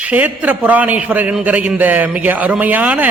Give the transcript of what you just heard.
கஷேத்திர புராணேஸ்வரர் என்கிற இந்த மிக அருமையான